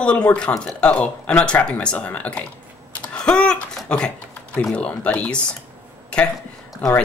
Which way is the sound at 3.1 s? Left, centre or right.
Centre.